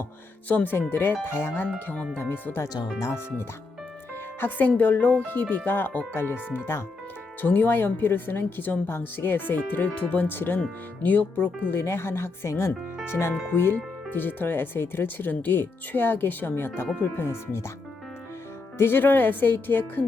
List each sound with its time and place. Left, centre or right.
0.4 s speech: left
4.4 s speech: left
11.7 s speech: left
18.8 s speech: left